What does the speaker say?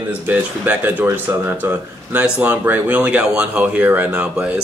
In this bitch, we back at Georgia Southern after a nice long break. We only got one hoe here right now, but it's